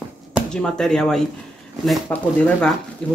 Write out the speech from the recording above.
De material aí, né, pra poder levar. Eu vou